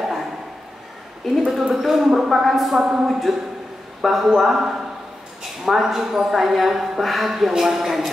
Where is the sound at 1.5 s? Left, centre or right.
Centre.